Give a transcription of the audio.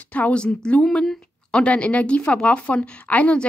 1000 Lumen und ein Energieverbrauch von 61